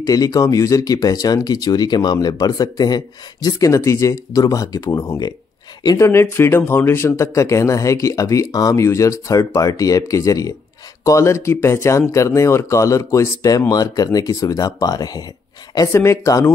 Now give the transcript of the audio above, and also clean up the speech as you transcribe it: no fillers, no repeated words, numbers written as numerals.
Telecom user की पहचान की चोरी के मामले बढ़ सकते हैं, जिसके नतीजे दुर्भाग्यपूर्ण होंगे। Internet freedom foundation तक का कहना है कि अभी आम users third party app के जरिए कॉलर की पहचान करने और कॉलर को स्पैम मार्क करने की सुविधा पा रहे हैं। ऐसे में कानून।